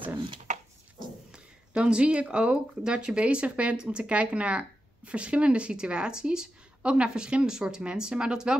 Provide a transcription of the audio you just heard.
Dan zie ik ook dat je bezig bent om te kijken naar verschillende situaties. Ook naar verschillende soorten mensen. Maar dat wel.